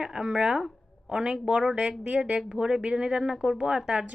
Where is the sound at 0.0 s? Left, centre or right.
Centre.